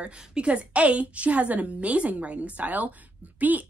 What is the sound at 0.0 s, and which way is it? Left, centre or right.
A woman's voice, right.